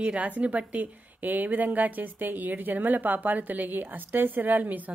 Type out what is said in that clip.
ఈ రాశిని బట్టి ఏ విధంగా చేస్తే 7 జన్మల పాపాలు తొలగి అష్టైశ్వర్యాలు మీ